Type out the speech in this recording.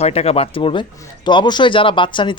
6 টাকা বাড়তি পড়বে। তো অবশ্যই যারা বাচ্চা নিতে